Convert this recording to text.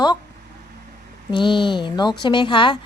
ก นี่นกใช่ไหมคะ